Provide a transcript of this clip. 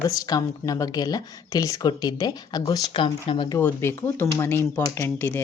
August ಕಾಮ್ಟ್ನ ಬಗ್ಗೆ ಎಲ್ಲ ತಿಳಿಸ್ಕೊಟ್ಟಿದ್ದೆ. August ಕಾಮ್ಟ್ನ ಬಗ್ಗೆ ಓದಬೇಕು, ತುಂಬಾ ಇಂಪಾರ್ಟೆಂಟ್ ಇದೆ.